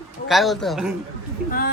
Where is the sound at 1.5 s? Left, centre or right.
Left.